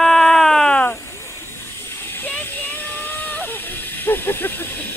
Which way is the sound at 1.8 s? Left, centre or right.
Left.